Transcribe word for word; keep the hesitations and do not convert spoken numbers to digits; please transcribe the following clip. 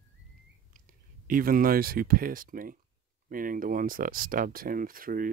Even those who pierced me, meaning the ones that stabbed him through.